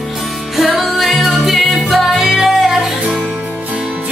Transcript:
I'm a little divided.